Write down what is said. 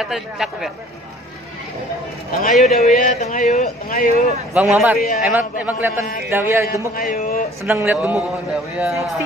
Cakep ya? Tengah yuk Dawia, tengah yuk, tengah yuk. Bang Muhammad, emang kelihatan Dawia gemuk. Seneng lihat gemuk. Dawia.